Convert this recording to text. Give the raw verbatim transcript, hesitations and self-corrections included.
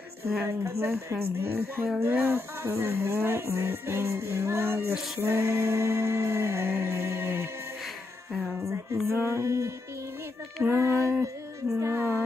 Beneath the bright blue sky.